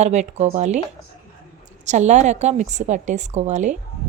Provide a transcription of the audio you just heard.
పెట్టుకోవాలి. చల్లారాక మిక్సీ పట్టేసుకోవాలి.